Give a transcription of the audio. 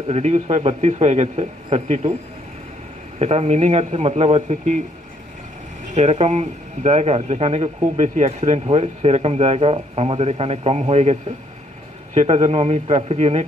Reduce হয়ে 32 হয়ে গেছে, 32। এটা মিনিং আছে, মতলব আছে কি এরকম জায়গা যেখানে খুব বেশি অ্যাক্সিডেন্ট হয় সেরকম জায়গা আমাদের এখানে কম হয়ে গেছে। সেটার জন্য আমি ট্রাফিক ইউনিট।